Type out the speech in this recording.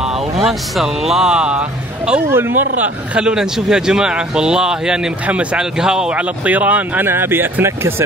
ما شاء الله، أول مرة. خلونا نشوف يا جماعة، والله يعني متحمس على القهوة وعلى الطيران. أنا أبي أتنكس.